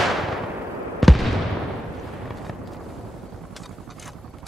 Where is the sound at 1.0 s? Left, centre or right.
Centre.